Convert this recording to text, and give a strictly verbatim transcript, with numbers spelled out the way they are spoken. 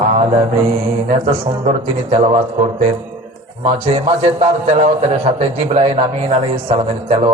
আলামিন। এত সুন্দর তিনি তেলাওয়াত করতেন। মাঝে মাঝে তার তেলাওয়াতের সাথে জিবরাইল আমিন আলাইহিস সালামের তেলাওয়াত।